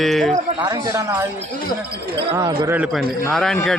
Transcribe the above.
గొర్రె వెళ్ళిపోయింది. నారాయణఖేడ్.